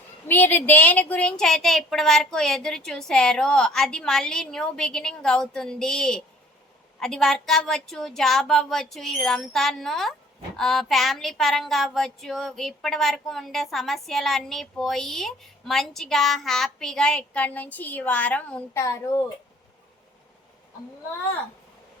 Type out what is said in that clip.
మీరు దేని గురించి అయితే ఇప్పటి వరకు ఎదురు చూసారో అది మళ్ళీ న్యూ బిగినింగ్ అవుతుంది. అది వర్క్ అవ్వచ్చు, జాబ్ అవ్వచ్చు, ఇదంతాను ఫ్యామిలీ పరంగా అవ్వచ్చు. ఇప్పటి వరకు ఉండే సమస్యలన్నీ పోయి మంచిగా హ్యాపీగా ఇక్కడి నుంచి ఈ వారం ఉంటారు. అమ్మా.